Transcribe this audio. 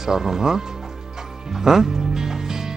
Առնում, հա։ Հա։